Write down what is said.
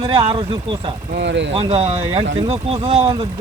6 ವರ್ಷದ ಕೂಸ. ಹ್ಞೂ ರೀ. ಒಂದು 8 ತಿಂಗಳ ಕೂಸದ ಒಂದು.